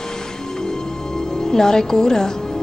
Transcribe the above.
Նարեկը ո՞ւր է։